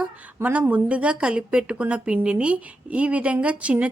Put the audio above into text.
మనం ముందుగా కలిపి పెట్టుకున్న పిండిని ఈ విధంగా చిన్న